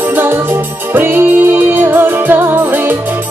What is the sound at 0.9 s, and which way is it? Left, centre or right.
Music, right.